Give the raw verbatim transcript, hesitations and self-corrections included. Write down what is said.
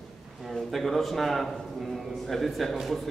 Tegoroczna edycja konkursu.